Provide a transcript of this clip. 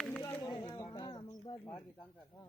मग.